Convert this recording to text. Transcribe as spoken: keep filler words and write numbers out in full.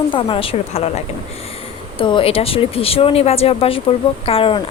আমার আসলে ভালো লাগে না। তো এটা আসলে ভীষণই বাজে অভ্যাস বলবো, কারণ।